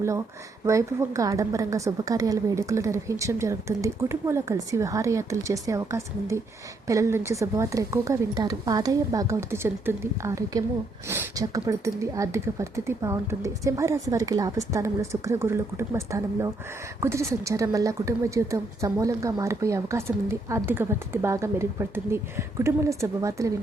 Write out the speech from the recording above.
వైభవంగా ఆడంబరంగా శుభకార్యాల వేడుకలు నిర్వహించడం జరుగుతుంది. కుటుంబంలో కలిసి విహారయాత్రలు చేసే అవకాశం ఉంది. పిల్లల నుంచి శుభవార్తలు ఎక్కువగా వింటారు. ఆదాయం బాగా వృద్ధి చెందుతుంది. ఆరోగ్యము చక్కబడుతుంది. ఆర్థిక పరిస్థితి బాగుంటుంది. సింహరాశి వారికి లాభస్థానంలో శుక్రగురులు, కుటుంబ స్థానంలో కుజుడి సంచారం వల్ల కుటుంబ జీవితం సమూలంగా మారిపోయే అవకాశం ఉంది. ఆర్థిక పరిస్థితి బాగా మెరుగుపడుతుంది. కుటుంబంలో శుభవార్తలు.